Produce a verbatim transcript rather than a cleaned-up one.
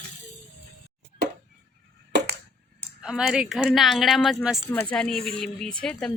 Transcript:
અમારે ઘરના આંગણામાં જ મસ્ત મજાની એવી લીંબી છે. તમે.